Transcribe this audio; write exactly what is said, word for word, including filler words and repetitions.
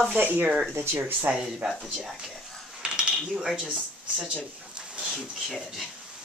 Love that you're that you're excited about the jacket. You are just such a cute kid.